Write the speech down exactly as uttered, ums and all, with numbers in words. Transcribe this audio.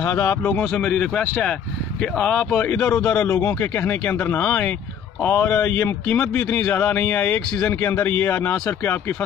लिहाजा आप लोगों से मेरी रिक्वेस्ट है कि आप इधर उधर लोगों के कहने के अंदर ना आएँ और ये कीमत भी इतनी ज़्यादा नहीं है। एक सीज़न के अंदर ये ना सिर्फ कि आपकी।